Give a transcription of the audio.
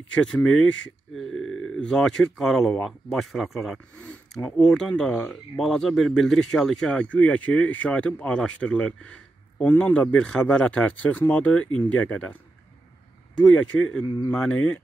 Keçmiş Zakir Qaralova, baş prokurora. Oradan da balaca bir bildiriş gəldi ki, hə, güya ki, şikayətim araşdırılır. Ondan da bir xəbər ətər çıxmadı indiyə qədər. Güya ki, məni